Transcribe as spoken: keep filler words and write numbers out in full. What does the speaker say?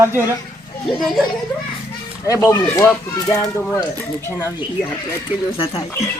આવજો હેરો. એ બહુ મૂકો, ફૂટી જાય ને તો મને નુકસાન આવી. એ હાથ વાત કે દોસા થાય.